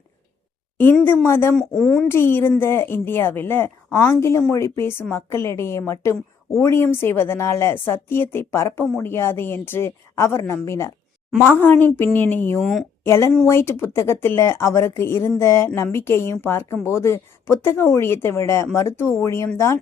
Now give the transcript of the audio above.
இந்து மதம் ஊன்றி இருந்த இந்தியாவில் ஆங்கில மொழி பேசும் மக்களிடையே மட்டும் ஊழியம் செய்வதனால சத்தியத்தை பரப்ப முடியாது என்று அவர் நம்பினார். மாகாணின் பின்னணியும் எலன் ஒயிட் புத்தகத்தில் அவருக்கு இருந்த நம்பிக்கையும் பார்க்கும்போது புத்தக ஊழியத்தை விட மருத்துவ ஊழியம்தான்.